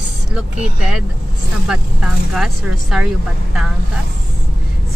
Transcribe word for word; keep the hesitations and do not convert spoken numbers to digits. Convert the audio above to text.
Located sa Batangas, Rosario, Batangas.